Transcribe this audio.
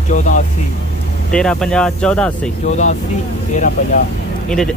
1480। 1350, 1480। 1480, 1350। इंदे।